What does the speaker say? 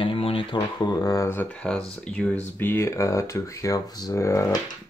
Any monitor that has USB to have the